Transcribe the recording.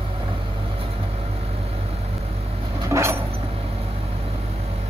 (no speech)